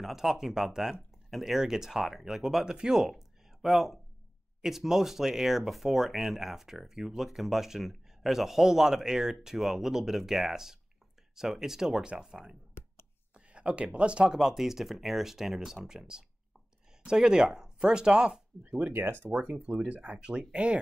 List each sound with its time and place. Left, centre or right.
0.0 s speech: centre
18.8 s speech: right
19.3 s speech: right